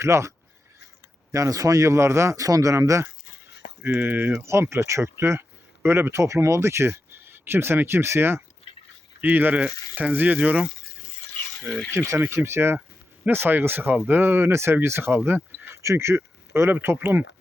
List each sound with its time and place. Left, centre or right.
0.0 s speech: right
3.8 s speech: right
4.4 s speech: right; by 10.7 s centre
11.9 s speech: right
15.7 s speech: right